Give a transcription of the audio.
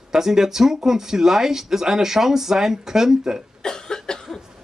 Dass in der Zukunft vielleicht es eine Chance sein könnte.